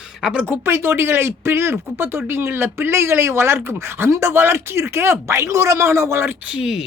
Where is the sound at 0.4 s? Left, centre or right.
Right.